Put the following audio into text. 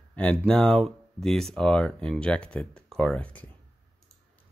And now these are injected correctly.